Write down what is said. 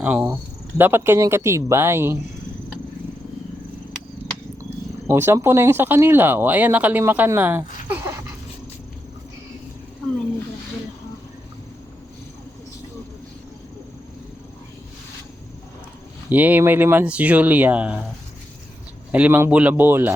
Oh. Dapat kanyang katibay. Oh, 10 na yung sa kanila. Oh, ayan, nakalima ka na. How many Brazil have? Yay, may lima si Julia. May limang bola-bola.